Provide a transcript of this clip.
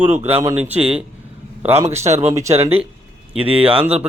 గ్రామం నుంచి రామకృష్ణ గారు పంపించారండి. ఇది ఆంధ్రప్రదేశ్.